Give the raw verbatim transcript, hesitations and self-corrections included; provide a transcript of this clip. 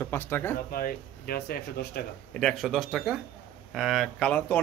পাঁচ টাকা। আপনার এটা আছে একশো দশ টাকা। এটা একশো দশ টাকা। কালার তো।